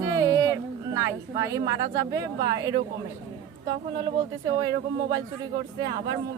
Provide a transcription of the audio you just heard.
যে এ নাই বা এ মারা যাবে বা এরকমের। তখন হলো বলতেছে ও এরকম মোবাইল চুরি করছে, আবার।